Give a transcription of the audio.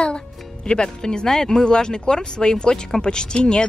Ребят, кто не знает, мы влажный корм своим котикам почти не